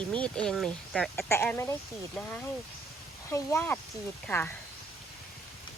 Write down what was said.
มีดเองนี่แต่แอนไม่ได้กรีดนะคะ ให้ญาติกรีดค่ะ